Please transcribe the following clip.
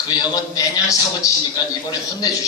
그 형은 매냥 사고 치니까 이번에 혼내주시.